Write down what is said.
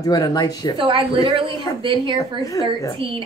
Doing a night shift. So I literally have been here for 13